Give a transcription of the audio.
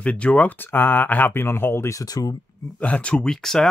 Video out. I have been on holidays for two weeks.